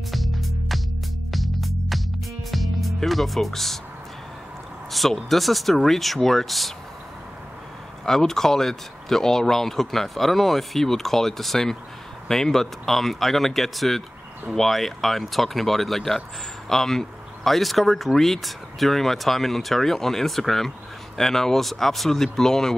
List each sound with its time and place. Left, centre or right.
0.1 s music: centre
2.5 s speech: centre
4.9 s speech: centre
8.0 s speech: centre